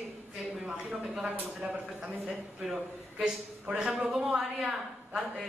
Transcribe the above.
Que me imagino que Clara conocerá perfectamente, pero que es, por ejemplo, cómo varía.